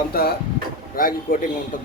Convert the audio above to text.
అంతా రాగి కోటింగ్ ఉంటుంది.